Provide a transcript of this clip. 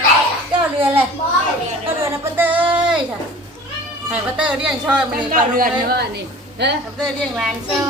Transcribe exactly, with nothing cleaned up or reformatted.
เก้าเดือนเลย เก้าเดือนนะป้าเต้ยค่ะ ให้ป้าเต้ยเลี้ยงช่อยมันนี่ เก้าเดือนเนอะนี่เฮ้ ป้าเต้ยเลี้ยงหลานช่